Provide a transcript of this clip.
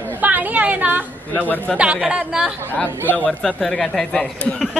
पाणी आहे ना? तुला वरचा थर टाकडांना. तुला वरचा थर गाठायचा आहे.